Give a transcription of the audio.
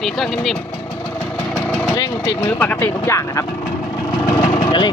ตีเครื่องนิ่มๆเร่งติดมือปกติทุกอย่างนะครับ จะเร่ง